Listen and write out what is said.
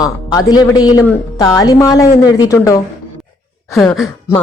അതിലെവിടെയും താലിമാല എന്ന് എഴുതിയിട്ടുണ്ടോ?